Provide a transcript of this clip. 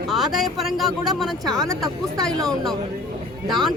ఆదాయపరంగా కూడా మనం చాలా తక్కువ స్థాయిలో ఉన్నాం. దాంట్లో.